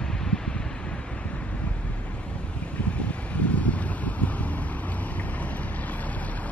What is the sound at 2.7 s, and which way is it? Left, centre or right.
Wind, left.